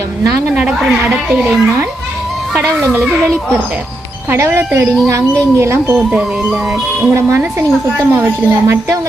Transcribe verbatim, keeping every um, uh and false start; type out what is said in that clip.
நாங்கள் நடக்கிற நடத்தையிலேயும் தான் கடவுள் எங்களுக்கு வெளிப்படுறார். கடவுளை தேடி நீங்கள் அங்கே இங்கெல்லாம் போக தேவையில்லை. உங்களோட மனசை நீங்கள் சுத்தமாக வச்சுருங்க. மற்றவங்க.